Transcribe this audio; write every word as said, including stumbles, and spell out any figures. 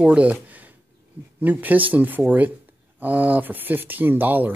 A new piston for it uh, for fifteen dollars.